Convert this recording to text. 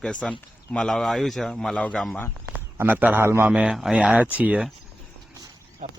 Location Malav આવ્યું છે, મલાવ ગામમાં. અને અત્યારે હાલમાં અમે અહીં આવ્યા છીએ.